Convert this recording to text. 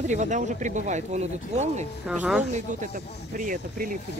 Смотри, вода уже прибывает. Вон идут волны. Ага. Волны идут, это прилив идет.